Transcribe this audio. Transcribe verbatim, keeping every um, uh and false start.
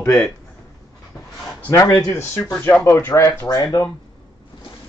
Bit. So now we're gonna do the Super Jumbo Draft Random.